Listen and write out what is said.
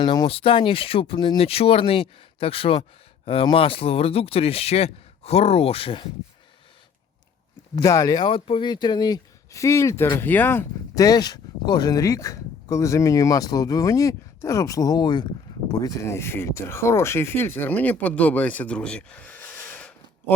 Стані, щуп не чорний, так що масло в редукторі ще хороше. Далі, а от повітряний фільтр я теж кожен рік, коли замінюю масло у двигуні, теж обслуговую повітряний фільтр. Хороший фільтр, мені подобається, друзі.